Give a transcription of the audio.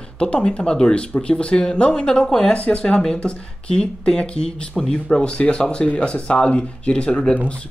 Totalmente amador isso, porque você ainda não conhece as ferramentas que tem aqui disponível para você. É só você acessar ali gerenciador de anúncios.